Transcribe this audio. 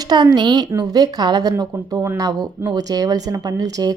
అదృష్టాన్ని నువ్వే కాలదన్నుకుంటూ ఉన్నావు. నువ్వు చేయవలసిన పనులు.